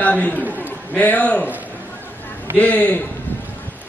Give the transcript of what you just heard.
Aming Mayor di.